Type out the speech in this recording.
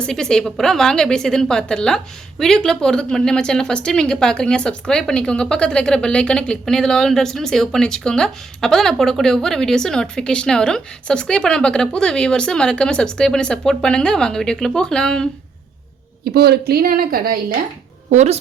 Recipe செய்ய போகிறோம். வாங்க எப்படி செய்யுதுன்னு பார்த்துடலாம். வீடியோக்குள்ளே போகிறதுக்கு முன்னாடி நம்ம channel first time நீங்கள் பார்க்குறீங்க, சப்ஸ்கிரைப் பண்ணிக்கோங்க. பக்கத்தில் இருக்கிற பெல் ஐக்கானை கிளிக் பண்ணி அதில் ஆல் ஆப்ஷனும் சேவ் பண்ணி வச்சுக்கோங்க. அப்போ தான் நான் போடக்கூடிய ஒவ்வொரு வீடியோஸும் நோட்டிஃபிகேஷனாக வரும். சப்ஸ்கிரைப் பண்ண பார்க்குற புது வியூவர்ஸும் மறக்காமல் சப்ஸ்கிரைப் பண்ணி சப்போர்ட் பண்ணுங்கள். வாங்க வீடியோக்குள்ளே போகலாம். இப்போ ஒரு க்ளீனான கடாயில் ஒரு